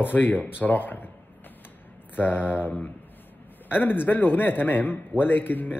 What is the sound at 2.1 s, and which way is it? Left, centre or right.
Speech, left.